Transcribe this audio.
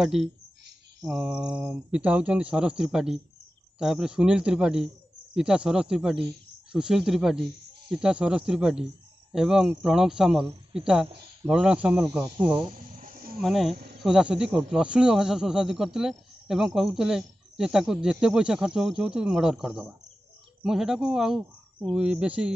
ତ୍ରିପାଠୀ, ପିତା ହେଉଛନ୍ତି ସରୋଜ ତ୍ରିପାଠୀ। ତାପରେ ସୁନୀଲ ତ୍ରିପାଠୀ, ପିତା ସରୋଜ ତ୍ରିପାଠୀ, ସୁଶୀଲ ତ୍ରିପାଠୀ, ପିତା ସରୋଜ ତ୍ରିପାଠୀ ଏବଂ ପ୍ରଣବ ସାମଲ, ପିତା ବଳରାମ ସାମଲଙ୍କ ପୁଅ, ମାନେ ଶୋଧାଶୋଧି କରୁଥିଲେ, ଅଶ୍ଳୀଳ ଭାଷା ଶୋଧାଶୋଧି କରୁଥିଲେ ଏବଂ କହୁଥିଲେ ଯେ ତାକୁ ଯେତେ ପଇସା ଖର୍ଚ୍ଚ ହେଉଛି ହେଉଛି, ମର୍ଡ଼ର କରିଦେବା। ମୁଁ ସେଇଟାକୁ ଆଉ ବେଶୀ।